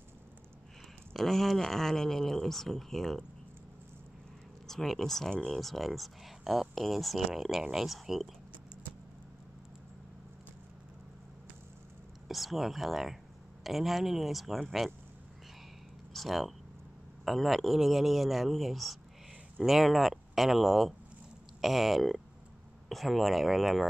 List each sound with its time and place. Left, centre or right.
1.1 s speech: centre
4.6 s speech: centre
5.3 s speech: centre
5.6 s speech: centre
12.3 s speech: centre
16.1 s speech: centre